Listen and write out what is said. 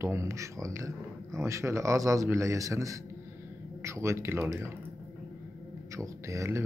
Donmuş halde. Ama şöyle az az bile yeseniz çok etkili oluyor. Çok değerli.